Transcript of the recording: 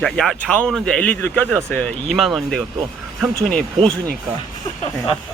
좌우는 이제 LED로 껴드렸어요. 2만 원인데 이것도 삼촌이 보수니까. 네.